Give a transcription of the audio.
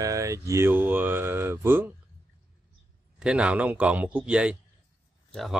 diều vướng, thế nào nó không còn một khúc dây. Hoặc.